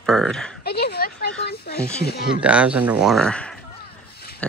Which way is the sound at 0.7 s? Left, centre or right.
Left.